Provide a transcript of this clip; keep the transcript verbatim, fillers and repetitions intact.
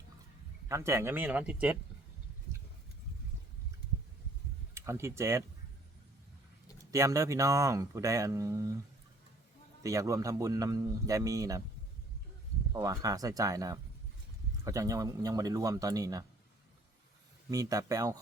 งานแจกยายมีนะวันที่เจ็ด วันที่เจ็ด เตรียมเด้อพี่น้อง ผู้ใดอัน ที่อยากร่วมทำบุญนำยายมีนะ เพราะว่าค่าใช้จ่ายนะ เขาจังยังยังไม่ได้รวมตอนนี้นะ มีแต่ไปเอา